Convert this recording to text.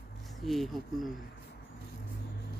461